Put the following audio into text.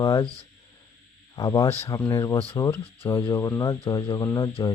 আজ আবার সামনের বছর। জয় জগন্নাথ, জয় জগন্নাথ, জয়।